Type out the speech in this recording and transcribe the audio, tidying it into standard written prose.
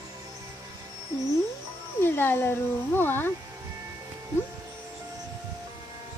Nilalaro mo ah.